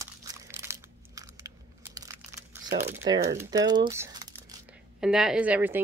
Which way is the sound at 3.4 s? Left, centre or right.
Centre.